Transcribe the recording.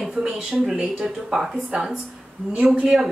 Information related to Pakistan's nuclear.